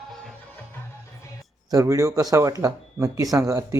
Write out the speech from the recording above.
तर व्हिडिओ कसा वाटला नक्की सांगा. अति.